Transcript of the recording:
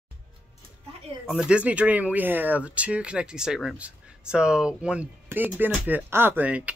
On the Disney Dream, we have two connecting staterooms. So one big benefit, I think,